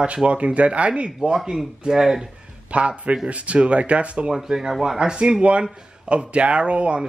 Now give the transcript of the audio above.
Watch Walking Dead. I need Walking Dead pop figures too. Like, that's the one thing I want. I've seen one of Daryl on the